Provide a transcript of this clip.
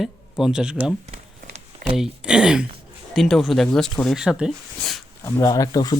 50 গ্রাম। এই তিনটা ওষুধ অ্যাডজাস্ট করে এর সাথে আমরা আরেকটা ওষুধ।